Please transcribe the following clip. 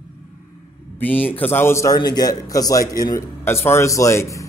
being, because I was starting to get, because like in as far as like